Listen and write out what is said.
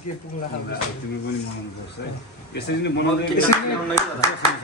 तिम्रो पनि बनाउनु पर्छ है, यसरी नै बनाउँदै।